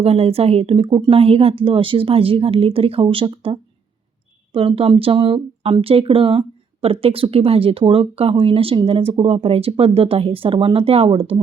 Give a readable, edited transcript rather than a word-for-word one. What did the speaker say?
घालायचं आहे. तुम्ही कूट नाही घातलं, अशीच भाजी घातली तरी खाऊ शकता. परंतु आमच्या इकडं प्रत्येक सुकी भाजी थोडं का होईना शेंगदाण्याचं कूट वापरायची पद्धत आहे, सर्वांना ते आवडतं.